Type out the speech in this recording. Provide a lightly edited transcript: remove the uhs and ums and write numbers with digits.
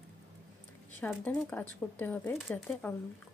সাবধানে কাজ করতে হবে যাতে আঙুল।